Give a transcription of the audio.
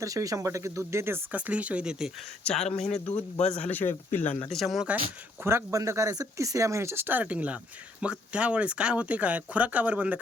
तर शेळी 100% दूध देतेच, कसलीही शेळी देते. 4 महिने दूध बस झाल्याशिवाय पिल्लांना. त्याच्यामुळं काय, खुराक बंद करायचं तिसऱ्या महिन्याच्या स्टार्टिंगला. मग त्यावेळेस काय होते काय, खुराक का बरं बंद?